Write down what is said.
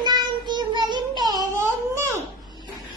19 වලින් බේරෙන්නේ.